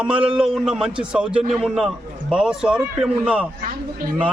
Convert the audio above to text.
గ్రామాలలో ఉన్న మంచి సౌజన్యం ఉన్న భావస్వారూప్యం ఉన్న.